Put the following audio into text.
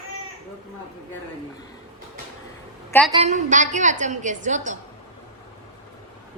કાકાનું બા કેવા ચમકે છે, જોતો.